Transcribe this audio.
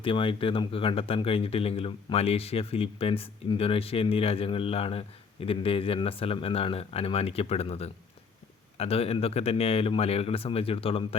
കൃത്യമായിട്ട് നമുക്ക് കണ്ടെത്താൻ കഴിഞ്ഞിട്ടില്ലെങ്കിലും മലേഷ്യ, ഫിലിപ്പൈൻസ്, ഇന്തോനേഷ്യ എന്നീ രാജ്യങ്ങളിലാണ് ഇതിന്റെ ജനനസ്ഥലം എന്നാണ് അനുമാനിക്കപ്പെടുന്നത്. അത് എന്തൊക്കെ തന്നെയായാലും മലയാളികളെ സംബന്ധിച്ചിടത്തോളം.